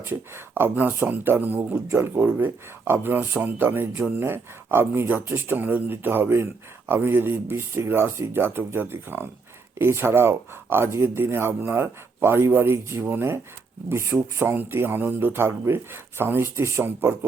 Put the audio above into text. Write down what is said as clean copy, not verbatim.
আছে। আপনার সন্তান মুখ উজ্জ্বল করবে। আপনার সন্তানের জন্যে আপনি যথেষ্ট আনন্দিত হবেন আপনি যদি বৃশ্চিক রাশি জাতক জাতিকা হন। এছাড়াও আজকের দিনে আপনার পারিবারিক জীবনে সুখ, শান্তি, আনন্দ থাকবে। স্বামী স্ত্রীর সম্পর্ক।